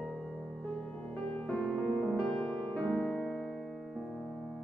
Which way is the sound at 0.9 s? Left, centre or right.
Left.